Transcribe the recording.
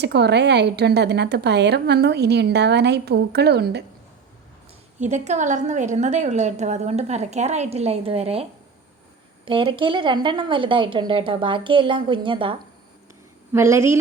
കുറേ ആയിട്ടുണ്ട്. അതിനകത്ത് പയറും വന്നു, ഇനി ഉണ്ടാവാനായി പൂക്കളും ഉണ്ട്. ഇതൊക്കെ വളർന്ന് വരുന്നതേ ഉള്ളൂ കേട്ടോ, അതുകൊണ്ട് പറിക്കാറായിട്ടില്ല ഇതുവരെ. പേരക്കയിൽ രണ്ടെണ്ണം വലുതായിട്ടുണ്ട് കേട്ടോ, ബാക്കിയെല്ലാം കുഞ്ഞതാ. വെള്ളരിയിൽ.